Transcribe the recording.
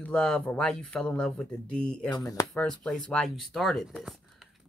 Love or why you fell in love with the DM in the first place, why you started this.